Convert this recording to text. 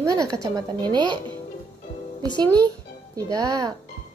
Mana kacamata nenek? Di sini? Tidak.